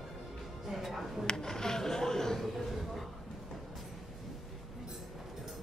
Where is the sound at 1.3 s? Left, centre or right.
Centre.